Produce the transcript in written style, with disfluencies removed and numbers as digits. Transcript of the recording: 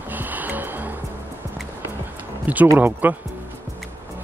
이쪽으로 가볼까?